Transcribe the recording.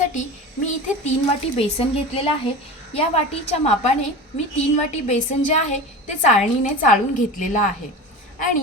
मी इथे 3 वाटी बेसन घेतलेलं आहे. या वाटीच्या मापाने मी 3 वाटी बेसन जे आहे ते चाळणीने चाळून घेतलेलं आहे. आणि